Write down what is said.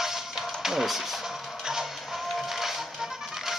Oh, this is.